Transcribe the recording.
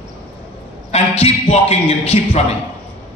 And keep walking and keep running.